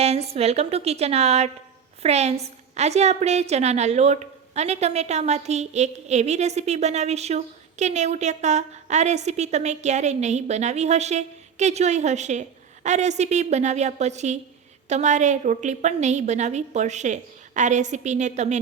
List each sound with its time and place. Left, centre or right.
0.0 s a woman's voice: right